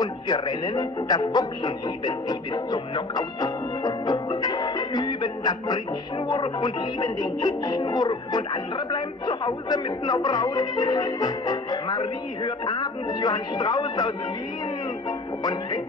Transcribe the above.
Und für Rennen, das Boxen lieben sie bis zum Knockout. Üben das Bridge nur und lieben den Kitsch nur und andere bleiben zu Hause mit ner Braut. Marie hört abends Johann Strauss aus Wien und weckt.